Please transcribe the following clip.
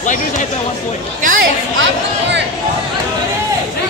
Lakers ahead by 1 point. Guys, off the court.